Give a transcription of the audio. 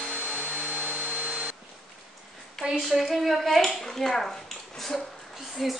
Are you sure you're gonna be okay? Yeah. Just.